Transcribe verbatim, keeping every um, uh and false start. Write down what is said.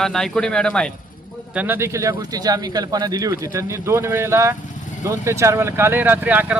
Naikodi madam आहेत, त्यांना देखील या गोष्टीची आम्ही कल्पना दिली होती. त्यांनी दोन वेळेला, दोन ते चार वेळेला, कालही रात्री अकरा.